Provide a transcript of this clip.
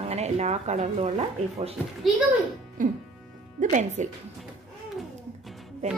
അങ്ങനെ എല്ലാ കളറിലുമുള്ള A4 sheet. ഇത് പെൻസിൽ.